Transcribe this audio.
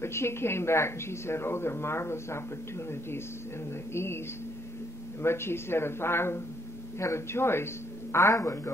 But she came back and she said, oh, there are marvelous opportunities in the East. But she said, if I had a choice, I would go.